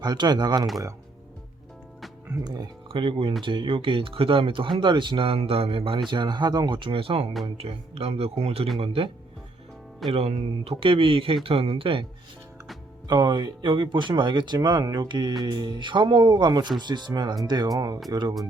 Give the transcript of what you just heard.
발전해 나가는 거예요. 네, 그리고 이제 요게 그 다음에 또 한 달이 지난 다음에 많이 제안하던 것 중에서 뭐 이제 나름대로 공을 들인 건데, 이런 도깨비 캐릭터였는데, 여기 보시면 알겠지만 여기 혐오감을 줄 수 있으면 안 돼요, 여러분.